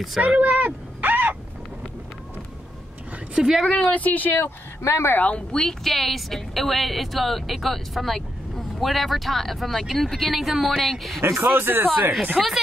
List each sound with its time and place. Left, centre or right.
0.4 s a sound: right
3.3 s speech: centre
3.6 s a woman's voice: centre
3.9 s speech: left
4.8 s speech: left
5.1 s speech: left
5.5 s a woman's voice: centre
11.1 s speech: right
11.5 s speech: right
12.4 s a woman's voice: centre